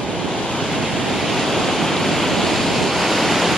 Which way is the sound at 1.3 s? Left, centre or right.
Centre.